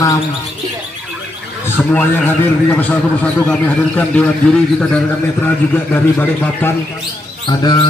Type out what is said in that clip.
Semuanya hadir di satu persatu kami hadirkan dewan juri kita dari netral juga dari Balikpapan ada.